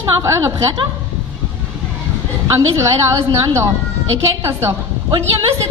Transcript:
Mal auf eure Bretter. Ein bisschen weiter auseinander. Ihr kennt das doch. Und ihr müsst jetzt